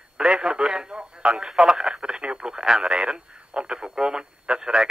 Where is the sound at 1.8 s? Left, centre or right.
Centre.